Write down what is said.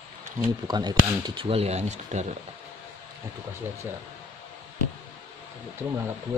Ini bukan iklan dijual ya, ini sekedar edukasi aja. Drum rangkap dua.